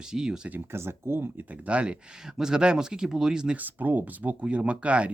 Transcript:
Росією, з цим казаком і так далі. Ми згадаємо, скільки було різних спроб з боку Єрмака.